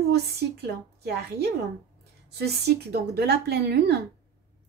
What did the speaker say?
Nouveau cycle qui arrive, ce cycle donc de la pleine lune.